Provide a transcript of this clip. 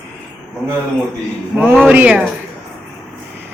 Mangalmurti. Morya.